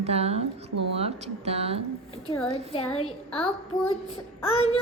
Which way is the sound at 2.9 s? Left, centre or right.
Centre.